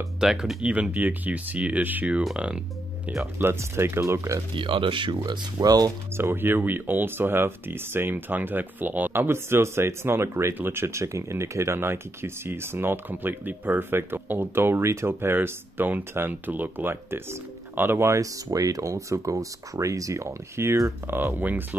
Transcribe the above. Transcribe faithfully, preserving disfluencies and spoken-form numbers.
That could even be a Q C issue, and yeah, let's take a look at the other shoe as well. So here we also have the same tongue tag flaw. I would still say it's not a great legit checking indicator. Nike Q C is not completely perfect, although retail pairs don't tend to look like this. Otherwise, suede also goes crazy on here. Uh, wings